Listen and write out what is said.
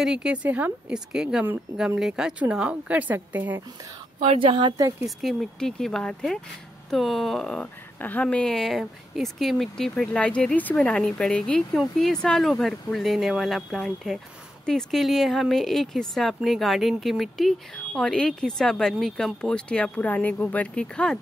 तरीके से हम इसके गमले का चुनाव कर सकते हैं। और जहाँ तक इसकी मिट्टी की बात है तो हमें इसकी मिट्टी फर्टिलाइजर रिच बनानी पड़ेगी, क्योंकि ये सालों भर फूल देने वाला प्लांट है। तो इसके लिए हमें एक हिस्सा अपने गार्डन की मिट्टी और एक हिस्सा वर्मी कंपोस्ट या पुराने गोबर की खाद।